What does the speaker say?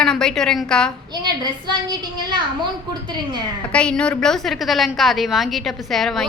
நான் போயிட்டு வரேங்க்கா. ஏங்க, ட்ரெஸ் வாங்கிட்டீங்கல்ல, அமௌண்ட் கொடுத்துருங்க. அக்கா, இன்னொரு ப்ளவுஸ் இருக்குதுல்லங்க்கா, அதை வாங்கிட்டு அப்போ சேர வாங்கி.